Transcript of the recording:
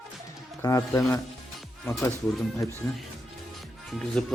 Kanatlarına makas vurdum hepsini. Çünkü zıpla.